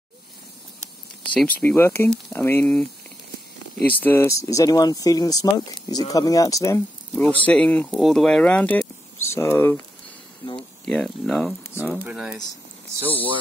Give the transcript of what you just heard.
Seems to be working. I mean, is anyone feeling the smoke? Is it coming out to them? We're all sitting all the way around it, so No. Yeah, no. Super nice. So warm.